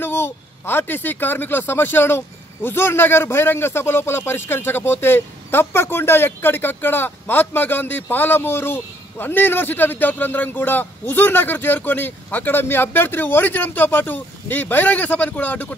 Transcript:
నువ్వు ఆర్టీసీ కార్మికుల సమస్యలను హుజూర్ నగర్ బహిరంగ సభ లోపల పరిష్కరించకపోతే తప్పకుండా ఎక్కడికక్కడ మహాత్మా గాంధీ, పాలమూరు అన్ని యూనివర్సిటీల విద్యార్థులందరం కూడా హుజూర్ నగర్ చేరుకొని అక్కడ మీ అభ్యర్థిని ఓడించడంతో పాటు నీ బహిరంగ సభను కూడా అడ్డుకుంటాం.